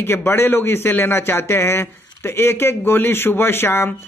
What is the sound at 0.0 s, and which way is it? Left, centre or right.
Speech, left.